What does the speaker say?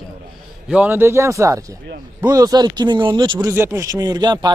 Yonidagi ham sizlarniki. Bu, do'stlar, 2013, 173 ming yurgan.